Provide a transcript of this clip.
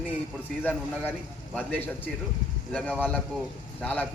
ఇప్పుడు సీజన్ ఉన్నా కానీ వదిలేసి వచ్చిర్రు. నిజంగా వాళ్ళకు చాలా.